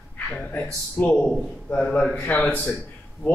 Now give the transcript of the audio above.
Explore their locality.